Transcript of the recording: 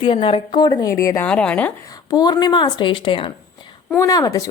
എന്ന റെക്കോർഡ് നേടിയത് ആരാണ്? പൂർണിമ ശ്രേഷ്ഠയാണ്. മൂന്നാമത്തെ